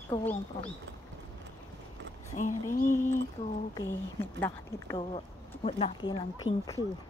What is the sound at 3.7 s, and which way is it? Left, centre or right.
A woman's voice, centre.